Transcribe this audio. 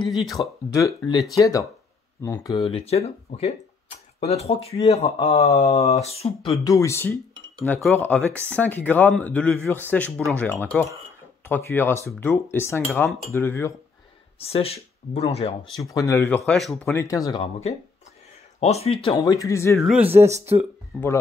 Millilitres de lait tiède, donc lait tiède, ok. On a 3 cuillères à soupe d'eau ici, d'accord, avec 5 grammes de levure sèche boulangère, d'accord. 3 cuillères à soupe d'eau et 5 grammes de levure sèche boulangère. Si vous prenez la levure fraîche, vous prenez 15 grammes, ok. Ensuite, on va utiliser le zeste, voilà.